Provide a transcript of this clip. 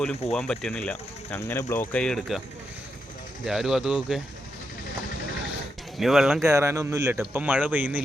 പോലും പോകാൻ പറ്റണില്ല, അങ്ങനെ ബ്ലോക്കായി എടുക്കുക. ആരും അതൊക്കെ ഇനി വെള്ളം കയറാനൊന്നുമില്ല കേട്ടോ. ഇപ്പം മഴ പെയ്യുന്നില്ല.